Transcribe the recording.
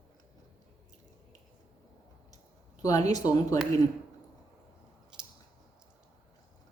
ถั่วลิสงถั่วดิน